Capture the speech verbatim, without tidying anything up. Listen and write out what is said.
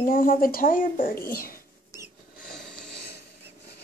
Now have a tired birdie.